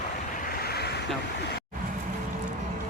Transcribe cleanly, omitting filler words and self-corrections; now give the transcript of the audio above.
นะครับ